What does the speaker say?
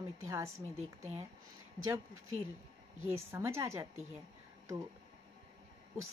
इतिहास में देखते हैं, जब फिर ये समझ आ जाती है तो उस।